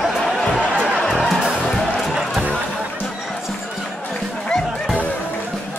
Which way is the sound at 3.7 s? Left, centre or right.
Centre.